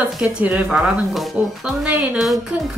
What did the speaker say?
스케치를 말하는 거고, 썸네일은 큰